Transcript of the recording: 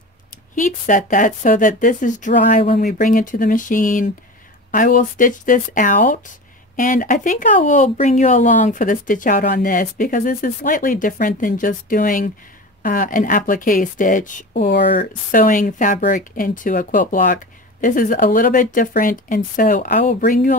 Heat set that so that this is dry when we bring it to the machine. I will stitch this out, and I think I will bring you along for the stitch out on this because this is slightly different than just doing an applique stitch or sewing fabric into a quilt block. This is a little bit different, and so I will bring you